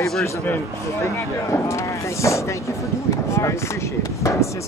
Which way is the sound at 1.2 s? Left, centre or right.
Left.